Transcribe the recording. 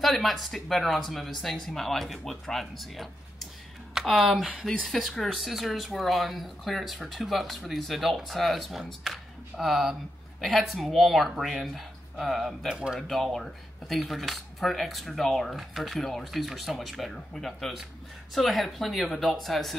Thought it might stick better on some of his things. He might like it. We'll try it and see how. These Fiskars scissors were on clearance for $2 for these adult size ones. They had some Walmart brand that were $1, but these were just for an extra dollar for $2. These were so much better. We got those. So I had plenty of adult size.